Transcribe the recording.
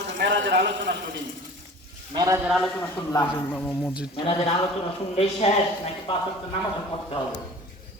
মেরাজের আলোচনা শুনি, মেরাজের আলোচনা শুনলাম। মেরাজের আলোচনা শুনলেই শেষ নাকি পাঁচ ওয়াক্ত নামাজ পড়তে হবে?